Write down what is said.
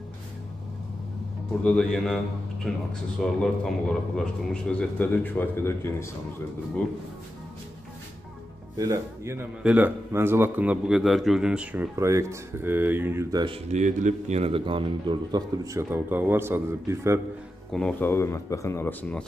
Burada da yenə bütün aksesuarlar tam olaraq quraşdırılmış vəziyyətdədir. Kifayət qədər geniş sanuzeldir bu. Belə, mənzil haqqında bu qədər. Gördüyünüz kimi proyekt yüngül dəyişikliyi edilib. Yenə də qanuni 4 otaqdır, 3 yataq otağı var. Sadəcə bir fərq qonaq otağı və mətbəxin arasının.